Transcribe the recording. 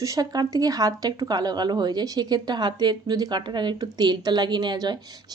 শাক কাটতে গিয়ে হাতটা একটু কালো কালো হয়ে যায়, সেক্ষেত্রে হাতে যদি কাটার আগে একটু তেলটা লাগিয়ে নেওয়া যায়।